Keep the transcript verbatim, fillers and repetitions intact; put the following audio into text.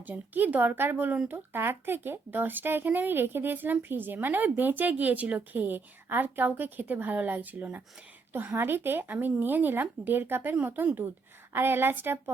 কি দরকার বলুন তো? তার থেকে দশটা এখানে আমি রেখে দিয়েছিলাম ফ্রিজে, মানে ওই বেঁচে গিয়েছিল খেয়ে, আর কাউকে খেতে ভালো লাগছিল না। তো হাঁড়িতে আমি নিয়ে নিলাম দেড় কাপের মতন দুধ আর এলাচটা।